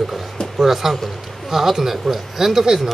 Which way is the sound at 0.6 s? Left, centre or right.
Centre.